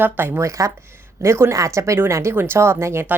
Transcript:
อบต่อยมวยครับ หรือคุณอาจจะไปดูหนังที่คุณชอบนะอย่างตอน